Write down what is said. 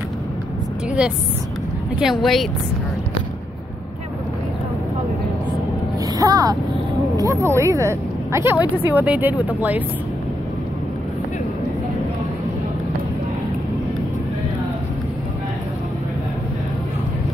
Let's do this. I can't wait. Can't believe how tall it is. Yeah. Can't believe it. I can't wait to see what they did with the place.